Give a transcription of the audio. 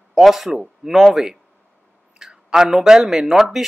Oslo, Norway. A Nobel may not be